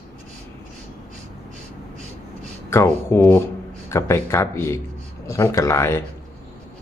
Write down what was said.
เก้าคู่ก็ไปกลับอีก มันก็หลาย